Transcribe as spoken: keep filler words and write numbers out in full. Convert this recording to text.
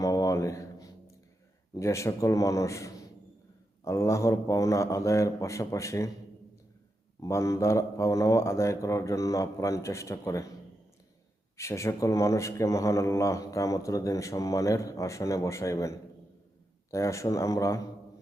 মাওয়ালি। যে সকল মানুষ আল্লাহর পাওনা আদায়ের পাশাপাশি বান্দার পাওনাও আদায় করার জন্য আপ্রাণ চেষ্টা করে, সে সকল মানুষকে মহান আল্লাহ কিয়ামতের দিন সম্মানের আসনে বসাইবেন। তাই আসুন আমরা।